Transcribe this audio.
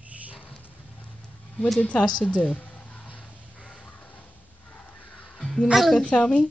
What did Tasha do? You're not gonna tell me?